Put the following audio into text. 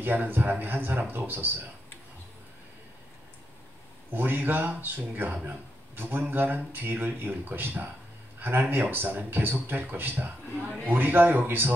얘기하는 사람이 한 사람도 없었어요. 우리가 순교하면 누군가는 뒤를 이을 것이다. 하나님의 역사는 계속될 것이다. 우리가 여기서.